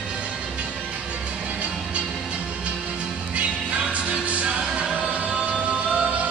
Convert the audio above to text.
In constant sorrow.